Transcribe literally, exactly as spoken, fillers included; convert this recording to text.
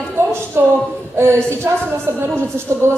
В том, что э, сейчас у нас обнаружится, что голоса.